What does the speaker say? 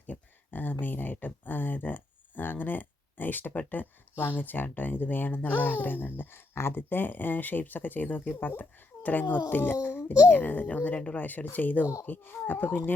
മെയിനായിട്ടും ഇത് അങ്ങനെ ഇഷ്ടപ്പെട്ട് വാങ്ങിച്ചതാണ് കേട്ടോ. ഇത് വേണമെന്നുള്ള ആഗ്രഹം കൊണ്ട് ആദ്യത്തെ ഷേപ്സൊക്കെ ചെയ്ത് നോക്കിയപ്പോൾ അത്രയങ്ങ് ഒത്തില്ല. പിന്നെ ഞാനത് ഒന്ന് രണ്ട് പ്രാവശ്യം കൂടി ചെയ്ത് നോക്കി. അപ്പോൾ പിന്നെ.